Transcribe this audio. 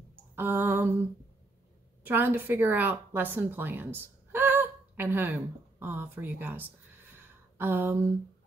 Trying to figure out lesson plans at home for you guys.